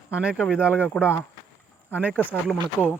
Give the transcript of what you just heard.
అనేక విధాలుగా కూడా అనేక సార్లు మనకు.